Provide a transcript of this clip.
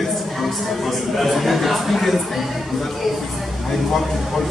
Next person, because I had experience in that office. I worked with all.